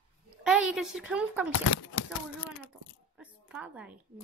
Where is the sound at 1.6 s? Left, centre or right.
Left.